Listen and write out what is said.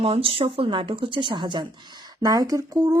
মঞ্চ সফল নাটক হচ্ছে শাহজাহান। নায়কের করুণ।